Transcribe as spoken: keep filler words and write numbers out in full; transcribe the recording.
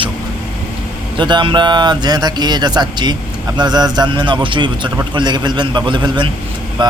তো এটা আমরা জেনে থাকি, এটা চারটি। আপনারা যারা জানবেন অবশ্যই চটপট করে লিখে ফেলবেন বা বলে ফেলবেন বা।